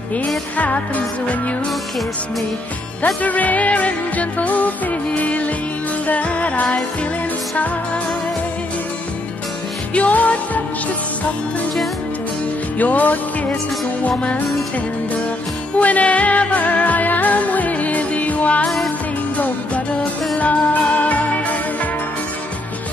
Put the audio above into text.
It happens when you kiss me, that rare and gentle feeling that I feel inside. Your touch is soft and gentle, your kiss is warm and tender. Whenever I am with you, I think of butterflies.